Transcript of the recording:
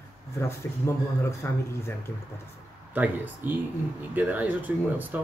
Wraz z Sigmą, Analogsami i Zenkiem Patosem. Tak jest. I generalnie rzecz ujmując, to